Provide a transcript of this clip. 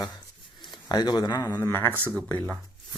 அதுக்கப்புறம் நம்ம வந்து மேக்ஸுக்கு போயிடலாம்.